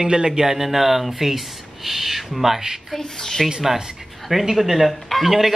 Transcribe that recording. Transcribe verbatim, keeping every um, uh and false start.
Yung lalagyan na ng face mask. Face, Face mask. Pero hindi ko dala. Yun yung